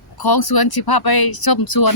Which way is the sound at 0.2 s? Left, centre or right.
Left.